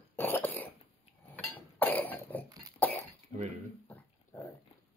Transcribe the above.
食べる？